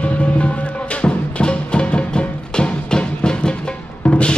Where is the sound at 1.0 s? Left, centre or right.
Left.